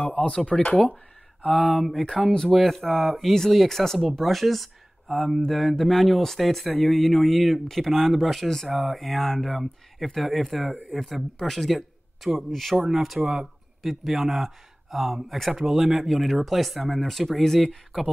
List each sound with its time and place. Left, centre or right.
0.0 s a sound: left
0.5 s speech: centre
1.6 s speech: centre
3.6 s speech: centre
4.2 s speech: centre
6.8 s speech: centre
12.8 s speech: centre
15.2 s speech: centre
15.5 s speech: centre